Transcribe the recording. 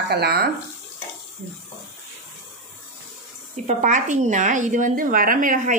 பார்க்கலாம். இப்போ பார்த்தீங்கன்னா இது வந்து வரமிளகாய்.